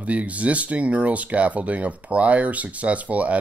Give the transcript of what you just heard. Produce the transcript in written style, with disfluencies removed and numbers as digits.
The existing neural scaffolding of prior successful